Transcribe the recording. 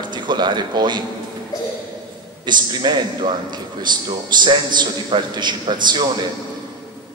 Particolare poi esprimendo anche questo senso di partecipazione.